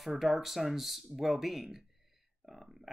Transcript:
For Dark Sun's well-being.